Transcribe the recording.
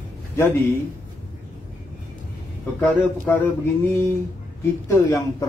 Jadi perkara-perkara begini kita yang.